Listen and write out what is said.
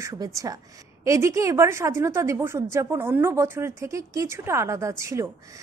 শুভেচ্ছা। এদিকে এবারে স্বাধীনতা দিবস উদযাপন অন্য বছরের থেকে কিছুটা আলাদা ছিল।